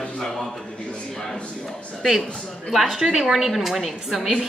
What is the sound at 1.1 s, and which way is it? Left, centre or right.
A man's voice, centre.